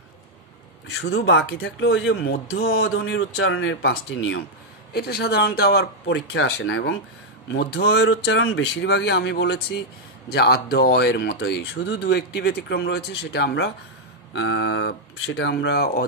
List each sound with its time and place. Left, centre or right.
0.8 s speech: left